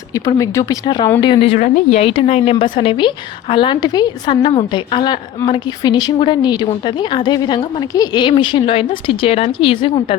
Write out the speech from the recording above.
ఇప్పుడు మీకు చూపించిన రౌండ్ ఉంది చూడండి, 8-9 నెంబర్స్ అనేవి అలాంటివి సన్నం ఉంటాయి. అలా మనకి ఫినిషింగ్ కూడా నీట్గా ఉంటుంది. అదేవిధంగా మనకి ఏ మిషన్లో అయినా స్టిచ్ చేయడానికి ఈజీగా ఉంటుంది.